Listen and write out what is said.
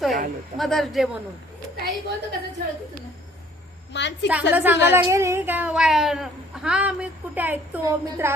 Mother's day म्हणून. काही बोलतो कसं छळतो तुला. मानसिक चांगलं सांगायला गेली का हा मी कुठे ऐकतो, मी त्रास.